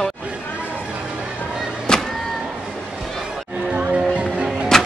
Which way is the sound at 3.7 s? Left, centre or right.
Right.